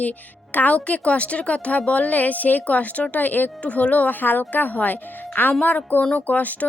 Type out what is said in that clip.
কাউকে কষ্টের কথা বললে সেই কষ্টটা একটু হলেও হালকা হয়। আমার কোনো কষ্ট।